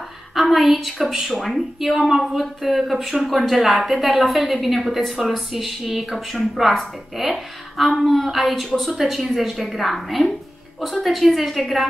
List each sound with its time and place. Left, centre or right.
0.3 s a woman's voice: centre